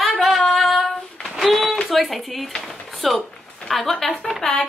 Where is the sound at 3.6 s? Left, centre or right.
Centre.